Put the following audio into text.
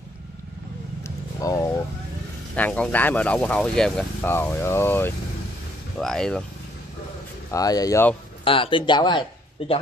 Ồ, thằng con trái mà đổ mồ hôi ghê kìa. Trời ơi. Vậy luôn. Rồi giờ vô. À, xin chào ai. Xin chào.